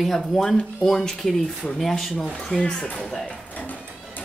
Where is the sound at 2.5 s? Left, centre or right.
Centre.